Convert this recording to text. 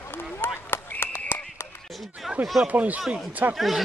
He's quick up on his feet, he tackles.